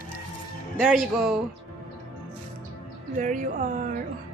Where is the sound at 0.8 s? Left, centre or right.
Centre.